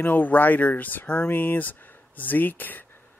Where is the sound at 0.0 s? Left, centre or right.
Left.